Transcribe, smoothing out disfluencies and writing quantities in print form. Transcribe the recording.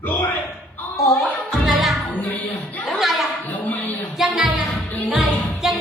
โอ้ยเอาไงล่ะ เอาไงอะ แล้วไงอะ แล้วไงอะ ยังไงอะไงยัง